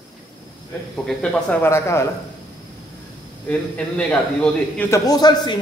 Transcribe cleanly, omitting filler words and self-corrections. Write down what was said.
Porque este pasa para acá, ¿verdad? Es negativo 10. Y usted puede usar